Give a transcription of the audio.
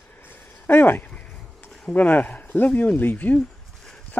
Anyway, I'm going to love you and leave you.